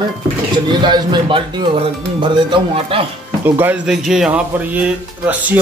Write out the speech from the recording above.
तो चलिए गाइस मैं बाल्टी में भर देता हूँ आटा। तो गाइस देखिए यहाँ पर ये रस्सी।